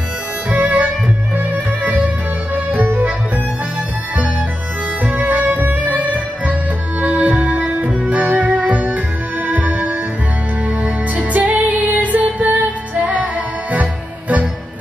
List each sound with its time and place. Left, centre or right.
0.5 s music: right
5.0 s music: right